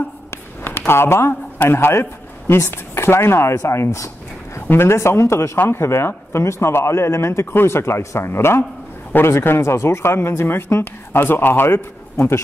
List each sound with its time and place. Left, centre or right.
0.3 s a man's voice: left
4.6 s speech: left
5.6 s speech: left
8.3 s speech: left